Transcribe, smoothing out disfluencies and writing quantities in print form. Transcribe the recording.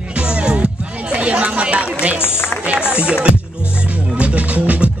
Run and tell your mama about this. The original swarm with the cold.